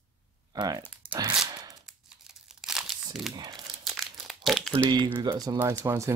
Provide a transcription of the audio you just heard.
Alright. Let's see. Hopefully we've got some nice ones in.